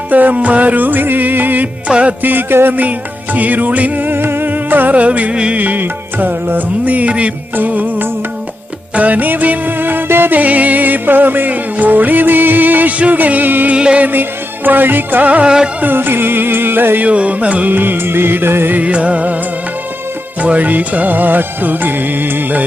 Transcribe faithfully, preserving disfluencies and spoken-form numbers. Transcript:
മരുവിൽ പഥിക നീ ഇരുളിൻ മറവിൽ തളർന്നിരിപ്പു. കനിവിന്റെ ദീപമേ ഒളി വീശുകില്ലേ നീ, വഴി കാട്ടുകില്ലയോ നല്ലിടയാ, വഴി കാട്ടുകില്ല.